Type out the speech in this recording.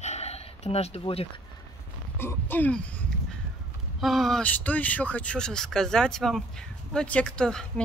Это наш дворик. Что еще хочу рассказать вам? Ну, те, кто